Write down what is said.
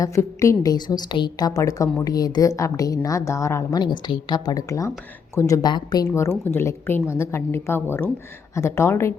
15 டேஸும் ஸ்ட்ரெயிட்டாக படுக்க முடியுது அப்படின்னா தாராளமாக நீங்கள் ஸ்ட்ரெயிட்டாக படுக்கலாம். கொஞ்சம் பேக் பெயின் வரும், கொஞ்சம் லெக் பெயின் வந்து கண்டிப்பாக வரும். அதை டாலரேட்.